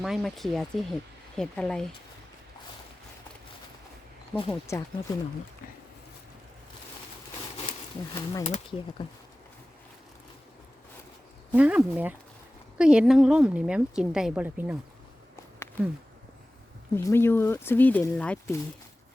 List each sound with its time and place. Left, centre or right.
0.0 s a woman's voice: centre
4.4 s speech: left
7.7 s speech: centre
8.4 s speech: left
11.5 s a woman's voice: centre
16.9 s speech: centre